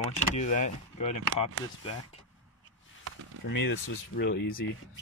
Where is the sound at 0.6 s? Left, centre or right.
Centre.